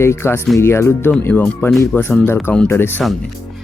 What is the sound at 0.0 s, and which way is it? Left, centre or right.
Speech, centre.